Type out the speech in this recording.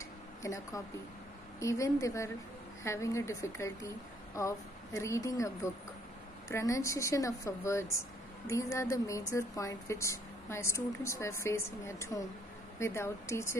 in a copy. Even they were having a difficulty of reading a book, pronunciation of words. These are the major point which my students were facing at home without teacher.